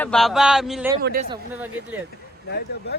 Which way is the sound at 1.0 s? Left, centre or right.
Right.